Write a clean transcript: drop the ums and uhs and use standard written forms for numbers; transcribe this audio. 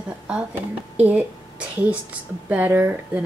The oven. It tastes better than